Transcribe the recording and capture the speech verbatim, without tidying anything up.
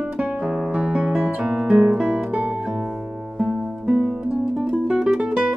(no speech)